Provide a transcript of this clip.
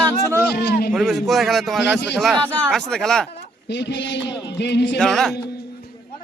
পরিবেশ কোথায় খেলা তোমার? কার সাথে খেলা? কার সাথে খেলা জানো না?